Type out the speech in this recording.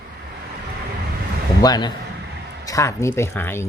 ผมว่านะ ชาตินี้ไปหาเอง